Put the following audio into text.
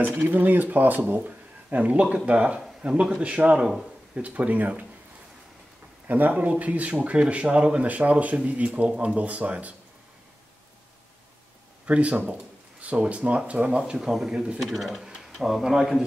As evenly as possible, and look at that, and look at the shadow it's putting out. And that little piece will create a shadow, and the shadow should be equal on both sides. Pretty simple. So it's not too complicated to figure out. And I can just